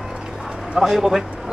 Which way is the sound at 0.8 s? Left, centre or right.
Centre.